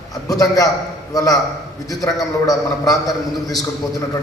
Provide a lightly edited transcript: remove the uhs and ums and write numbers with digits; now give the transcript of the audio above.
అద్భుతంగా ఇవాళ విద్యుత్ రంగంలో కూడా మన ప్రాంతాన్ని ముందుకు తీసుకొని పోతున్నటువంటి.